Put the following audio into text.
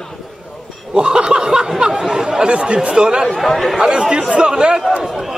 Das gibt's doch net. Das gibt's doch net.